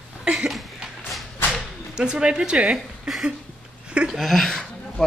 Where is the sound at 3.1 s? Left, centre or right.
Centre.